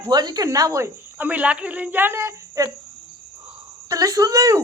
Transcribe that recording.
ભુવાજી કે ના હોય, અમે લાકડી લઈને જાય ને એટલે શું જોયું?